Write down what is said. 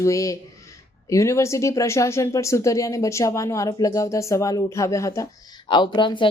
University પ્રશાસન પર સુતરિયાને બચાવવાનો આરોપ લગાવતા સવાલો ઉઠાવ્યા હતા. આ ઉપરાંત.